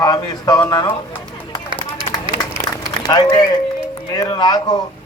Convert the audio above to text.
హామీ ఇస్తా ఉన్నాను. అయితే మీరు నాకు